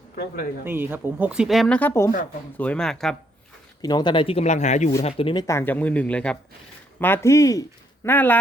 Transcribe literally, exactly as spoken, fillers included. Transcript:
ครบเลยครับ นี่ครับผม หกสิบ แอมป์นะครับผม ครับผม สวยมากครับ พี่น้องท่านใดที่กำลังหาอยู่นะครับ ตัวนี้ไม่ต่างจากมือหนึ่งเลยครับ มาที่หน้าร้าน